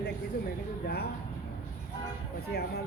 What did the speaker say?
કીધું, મેં કીધું જા, પછી આમાં.